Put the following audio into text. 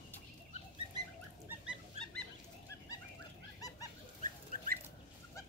(no speech)